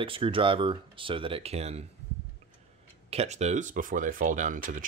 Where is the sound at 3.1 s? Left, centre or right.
Right.